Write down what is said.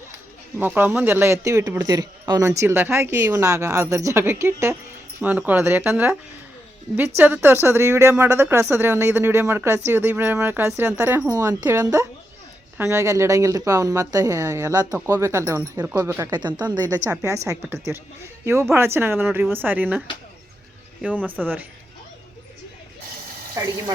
ಮಕ್ಕಳ ಮುಂದೆ ಎಲ್ಲ ಎತ್ತಿ ಇಟ್ಬಿಡ್ತೀವಿ ರೀ. ಅವ್ನ ಒಂದು ಚೀಲದಾಗ ಹಾಕಿ ಇವನಾಗ ಅದ್ರ ಜಾಗಕ್ಕಿಟ್ಟು ಮನ್ಕೊಳ್ಳೋದ್ರಿ. ಯಾಕಂದ್ರೆ ಬಿಚ್ಚೋದು ತೋರ್ಸೋದ್ರಿ, ವಿಡಿಯೋ ಮಾಡೋದು ಕಳ್ಸೋದ್ರಿ. ಅವನ್ನ ಇದನ್ನ ವಿಡಿಯೋ ಮಾಡಿ ಕಳಿಸ್ರಿ, ಇದು ವಿಡಿಯೋ ಮಾಡಿ ಕಳಿಸ್ರಿ ಅಂತಾರೆ. ಹ್ಞೂ ಅಂಥೇಳಂದು ಹಾಗಾಗಿ ಅಲ್ಲಿ ಇಡಂಗಿಲ್ಲರಿಪ್ಪ. ಅವ್ನು ಮತ್ತೆ ಎಲ್ಲ ತೊಗೋಬೇಕಲ್ರಿ, ಅವ್ನು ಹಿರ್ಕೋಬೇಕಾಕೈತೆ ಅಂತಂದು ಇಲ್ಲ ಚಾಪಿ ಹಾಸಿ ಹಾಕಿಬಿಟ್ಟಿರ್ತೀವಿ ರೀ. ಇವು ಭಾಳ ಚೆನ್ನಾಗದ ನೋಡ್ರಿ ಇವು ಸಾರಿನ, ಇವು ಮಸ್ತ್ ಅದಾವ ರೀ. ಅಡುಗೆ.